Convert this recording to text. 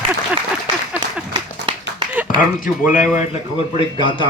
સારું થયું બોલાવ્યા એટલે ખબર પડી કે ગાતા.